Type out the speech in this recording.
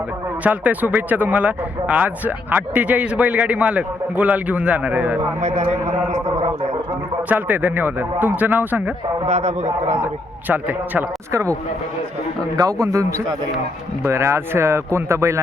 चालतंय, शुभेच्छा तुम्हाला. आज 48 बैलगाडी मालक गुलाल घेऊन जाणार आहे आज. मैदान एकदम मस्त भरवलं आहे. चालतंय, धन्यवाद दादा. तुमचं नाव सांगा. दादा भगत राजुरी. चालतंय, चला. नमस्कार भाऊ, गाव कोणतं तुमचं? बरं, आज कोणता बैल?